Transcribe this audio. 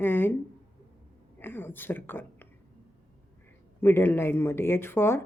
N circle middle लाईनमध्ये. H for.